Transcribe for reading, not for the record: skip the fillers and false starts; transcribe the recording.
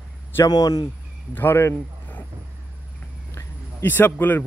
যেমন ধরেন ইসাবগুলের।